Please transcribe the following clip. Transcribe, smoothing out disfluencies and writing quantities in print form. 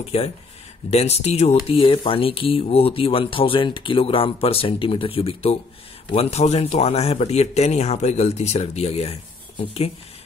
क्या है, डेंसिटी जो होती है पानी की वो होती है 1000 किलोग्राम पर सेंटीमीटर क्यूबिक। तो 1000 तो आना है, बट ये 10 यहाँ पर गलती से रख दिया गया है। ओके।